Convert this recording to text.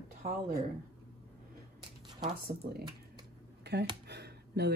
Taller, possibly. Okay. Another.